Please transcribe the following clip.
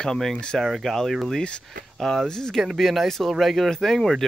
Upcoming Sarah Golly release. This is getting to be a nice little regular thing we're doing.